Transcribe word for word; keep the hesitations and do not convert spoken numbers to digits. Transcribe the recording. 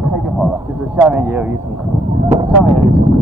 开就好了，就是下面也有一层壳，上面也有一层壳。